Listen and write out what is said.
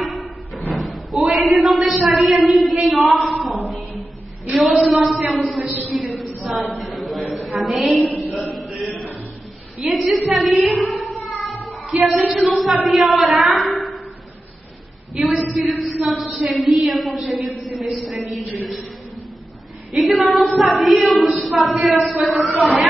Ele não deixaria ninguém órfão. E hoje nós temos o Espírito Santo. Amém? E ele disse ali que a gente não sabia orar e o Espírito Santo gemia com gemidos inexprimíveis. E que nós não sabíamos fazer as coisas corretas.